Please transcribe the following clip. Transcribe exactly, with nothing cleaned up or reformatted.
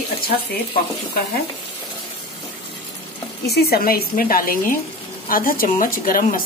अच्छा से पक चुका है। इसी समय इसमें डालेंगे आधा चम्मच गरम मसाला।